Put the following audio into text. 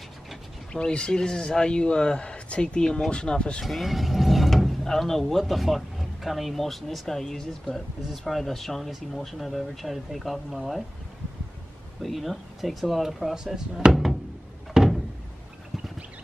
Well, you see, this is how you take the emulsion off a screen. I don't know what the fuck kind of emulsion this guy uses, but this is probably the strongest emulsion I've ever tried to take off in my life. But you know, it takes a lot of process, you know.